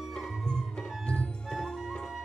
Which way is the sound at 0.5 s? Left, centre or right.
Centre.